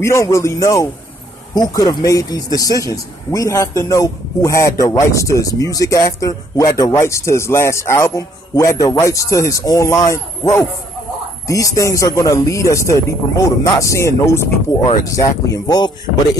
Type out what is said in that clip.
We don't really know who could have made these decisions. We'd have to know who had the rights to his music after, who had the rights to his last album, who had the rights to his online growth. These things are going to lead us to a deeper motive. Not saying those people are exactly involved, but it